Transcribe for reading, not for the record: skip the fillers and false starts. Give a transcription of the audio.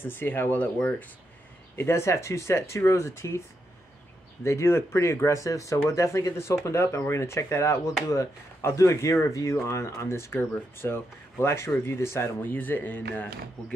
And see how well it works. It does have two rows of teeth. They do look pretty aggressive, so we'll definitely get this opened up and we're going to check that out. I'll do a gear review on this Gerber. So we'll actually review this item. We'll use it and we'll